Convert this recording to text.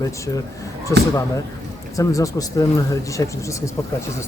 Być przesuwane. Chcemy w związku z tym dzisiaj przede wszystkim spotkać się ze